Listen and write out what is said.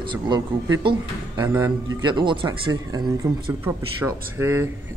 Of local people, and then you get the water taxi and you come to the proper shops here.